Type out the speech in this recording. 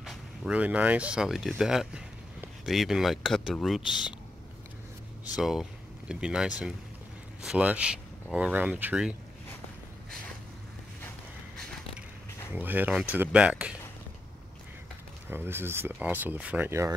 Really nice how they did that. They even like cut the roots so it'd be nice and flush all around the tree. We'll head on to the back. Oh, this is also the front yard.